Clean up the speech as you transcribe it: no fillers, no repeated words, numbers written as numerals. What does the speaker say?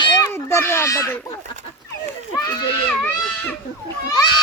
ఇద్దరు పడ్డది.